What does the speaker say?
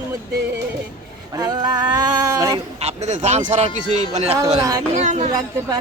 মধ্যে আল্লাহ। মানে আপনাদের জান ছাড়া আর কিছুই মানে রাখতে পারেন না। কিছু রাখতে পারে।